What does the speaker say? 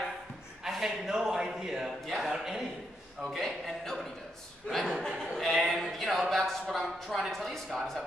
I had no idea about any of this. Okay, and nobody does, right? And, you know, that's what I'm trying to tell you, Scott, is that